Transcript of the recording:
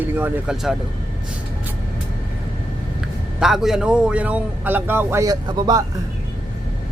Hilingan yung kalsada. Tago yan, oh, yan ang alangkaw, ay, ababa.